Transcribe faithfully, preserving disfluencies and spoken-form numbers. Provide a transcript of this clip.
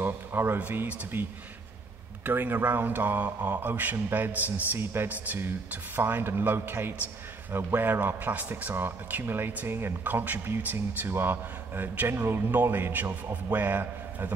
Or R O Vs to be going around our, our ocean beds and sea beds to, to find and locate uh, where our plastics are accumulating and contributing to our uh, general knowledge of, of where uh, the